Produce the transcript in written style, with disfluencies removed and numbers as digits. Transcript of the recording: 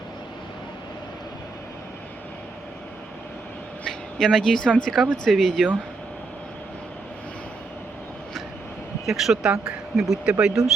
Я надіюсь, вам цікаво це відео. Якщо так, не будьте байдужі.